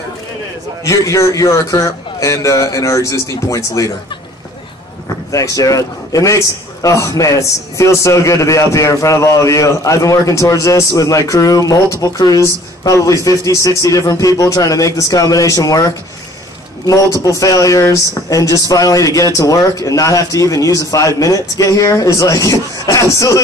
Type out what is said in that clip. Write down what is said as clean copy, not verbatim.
You're our current and our existing points leader. Thanks, Jared. It makes, oh man, it feels so good to be up here in front of all of you. I've been working towards this with my crew, multiple crews, probably 50, 60 different people trying to make this combination work. Multiple failures, and just finally to get it to work and not have to even use a 5 minute to get here is like absolutely.